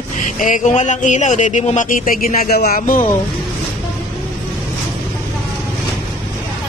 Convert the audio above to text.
Eh, kung walang ilaw, di mo makita yung ginagawa mo.